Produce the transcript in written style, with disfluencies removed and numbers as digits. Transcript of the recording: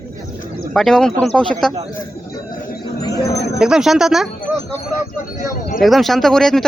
पाठीमागून पुढून पाहू शकता. एकदम शांत आहेत ना? एकदम शांत गोरी आहेत मित्र.